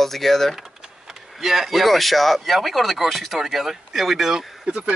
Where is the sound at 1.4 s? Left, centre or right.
Centre.